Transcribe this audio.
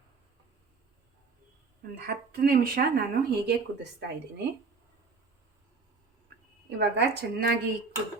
ಒಂದು 10 ನಿಮಿಷ ನಾನು ಹೀಗೆ ಕುದಿಸ್ತಾ ಇದ್ದೀನಿ. ಇವಾಗ ಚೆನ್ನಾಗಿ.